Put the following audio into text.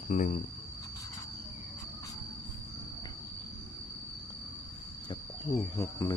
1 จับคู่ 61